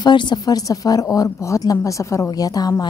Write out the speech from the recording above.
सफ़र सफ़र सफ़र और बहुत लंबा सफ़र हो गया था हमारा।